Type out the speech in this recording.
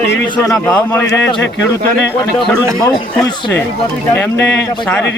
2300ના ભાવ મળી રહે છે ખેડૂતોને અને ખેડૂત બહુ ખુશ છે. એમને સારી.